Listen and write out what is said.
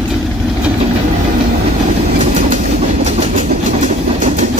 (no speech)